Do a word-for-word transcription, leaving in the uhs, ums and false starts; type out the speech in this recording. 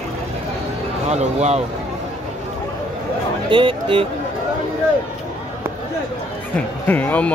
Má lọ wá o. Eh eh. Ọmọ.